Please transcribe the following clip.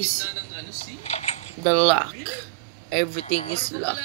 The lock. Everything is locked.